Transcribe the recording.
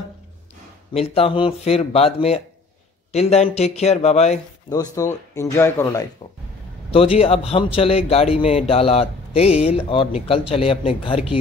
मिलता हूँ फिर बाद में, till then take care, bye bye दोस्तों, एंजॉय करो लाइफ को। तो जी अब हम चले, गाड़ी में डाला तेल और निकल चले अपने घर की।